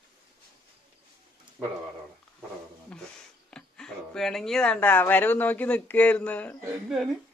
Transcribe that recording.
ഇവിടെ വാടാ, ഇവിടെ ഇവിടെ വാടാ, ഇവിടെ വാ. പിണങ്ങിയതാണ്ടാ, വരവ് നോക്കി നിൽക്കുകയായിരുന്നു. എന്താണ്?